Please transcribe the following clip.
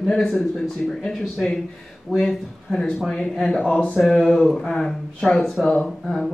Noticed that it's been super interesting with Hunters Point and also Charlottesville.